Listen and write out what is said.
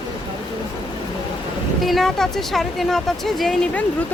3 হাত আছে, 3.5 হাত আছে, যেই নেবেন দ্রুত।